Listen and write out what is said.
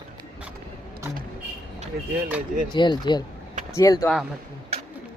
Jail jail. Jail jail jail તો આમ હતું.